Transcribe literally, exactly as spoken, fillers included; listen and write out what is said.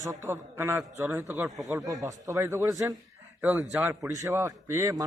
সত্তরখানা জনহিতকর প্রকল্প বাস্তবায়িত করেছেন এবং যার পরিষেবা পেয়ে।